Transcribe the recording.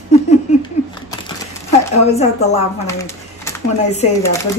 I always have to laugh when I say that, but